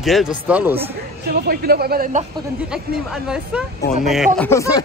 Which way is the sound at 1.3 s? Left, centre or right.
Right.